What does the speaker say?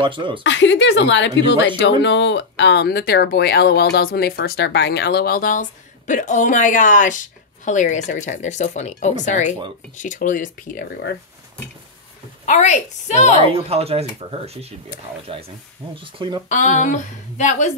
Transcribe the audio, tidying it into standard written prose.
Watch those. I think there's a lot of people that don't know that they're a boy LOL dolls when they first start buying LOL dolls. But oh my gosh, hilarious every time. They're so funny. Oh, sorry. She totally just peed everywhere. All right, so. Well, why are you apologizing for her? She should be apologizing. Well, just clean up. That was.